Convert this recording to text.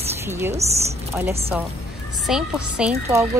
Fios, olha só, 100% algodão.